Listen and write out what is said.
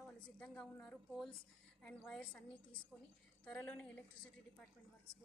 వాళ్ళు సిద్ధంగా ఉన్నారు. Poles and wires అన్నీ తీసుకొని త్వరలోనే electricity department works.